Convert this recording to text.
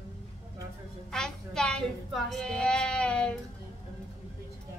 And thank you.